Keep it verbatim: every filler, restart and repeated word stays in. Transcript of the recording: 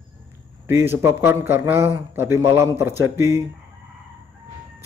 Disebabkan karena tadi malam terjadi.